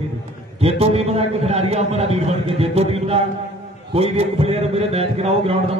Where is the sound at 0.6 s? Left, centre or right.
Right.